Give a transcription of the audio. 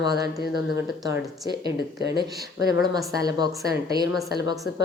സമാധാനത്തിന് ഇതൊന്നും ഇങ്ങോട്ട് തുടച്ച് എടുക്കുകയാണ്. അപ്പോൾ നമ്മൾ മസാല ബോക്സാണ് കേട്ടോ. ഈ ഒരു മസാല ബോക്സ് ഇപ്പോൾ.